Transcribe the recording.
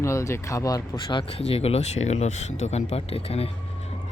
যে খাবার, পোশাক যেগুলো, সেগুলোর দোকানপাট এখানে।